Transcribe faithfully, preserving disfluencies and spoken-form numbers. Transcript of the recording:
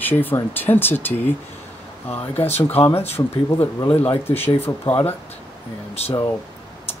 Sheaffer Intensity. Uh, I got some comments from people that really like the Sheaffer product, and so